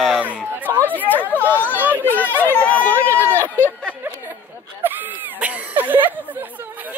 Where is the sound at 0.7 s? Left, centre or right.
Right.